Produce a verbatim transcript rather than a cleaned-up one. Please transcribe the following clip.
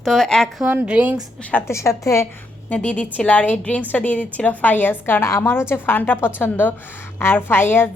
তো এখন ড্রিঙ্কস সাথে সাথে দিয়ে দিচ্ছিল, আর এই ড্রিঙ্কসটা দিয়ে দিচ্ছিল ফাইয়াজ, কারণ আমার হচ্ছে ফানটা পছন্দ, আর ফাইয়াজ।